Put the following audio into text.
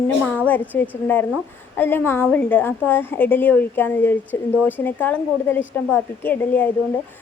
മാവ് അരച്ച് വെച്ചിട്ടുണ്ടായിരുന്നു, അതിൽ മാവുണ്ട്. അപ്പോൾ ഇഡലി ഒഴിക്കാമെന്ന് വിചാരിച്ചു. ദോശനേക്കാളും കൂടുതൽ ഇഷ്ടം പാപ്പിക്ക് ഇഡലി ആയതുകൊണ്ട്.